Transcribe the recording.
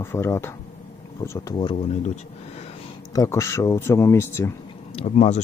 Фарад. По затвору вони йдуть. Також у цьому місці обмазочний.